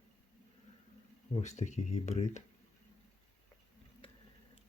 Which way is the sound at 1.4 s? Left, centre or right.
Left.